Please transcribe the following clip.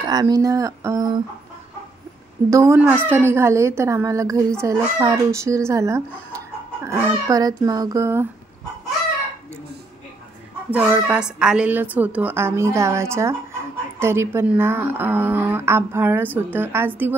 आम्ही ना 2 वाजता निघाले, तर आम्हाला घरी जायला फार उशीर झाला. परत मग जवळपास आलेलोच होतो आम्ही गावाच्या, तरी पण ना आभाळच होतं आज दिवस.